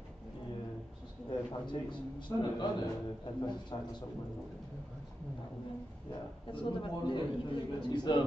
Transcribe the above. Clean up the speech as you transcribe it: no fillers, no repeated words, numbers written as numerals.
I parentes, Sådan der. Anførselstegn og så UN. Ja. Jeg troede, det var det. I stedet.